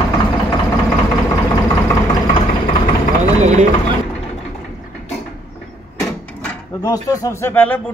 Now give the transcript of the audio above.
तो दोस्तों सबसे पहले।